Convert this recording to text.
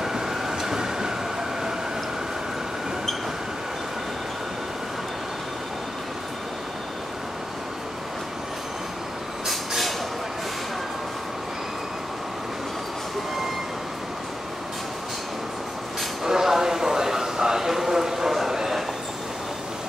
ご乗車ありがとうございました。池袋に到着です。